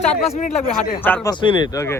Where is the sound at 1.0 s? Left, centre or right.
Centre.